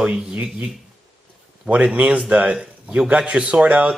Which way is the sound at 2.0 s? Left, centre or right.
Right.